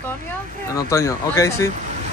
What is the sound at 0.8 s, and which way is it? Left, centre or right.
Speech, centre.